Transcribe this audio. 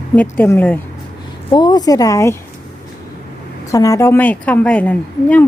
เม็ดเต็มเลย โอ้เสียดาย ขนาดเอาไม้ค้ำไว้นั่นยัง